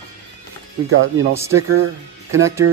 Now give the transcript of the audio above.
We've got, you know, sticker, connector.